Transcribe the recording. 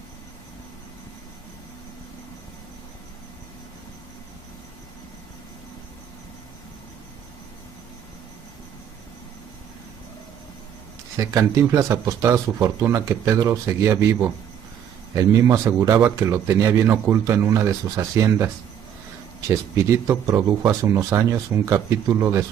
Si Cantinflas apostaba su fortuna que Pedro seguía vivo. El mismo aseguraba que lo tenía bien oculto en una de sus haciendas. Chespirito produjo hace unos años un capítulo de su